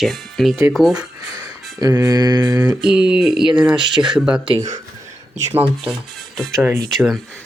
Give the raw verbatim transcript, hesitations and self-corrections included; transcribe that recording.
Mityków yy, i jedenaście chyba tych. Dziś mam to, to wczoraj liczyłem.